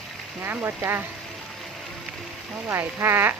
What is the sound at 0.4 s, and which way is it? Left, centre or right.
Speech, right.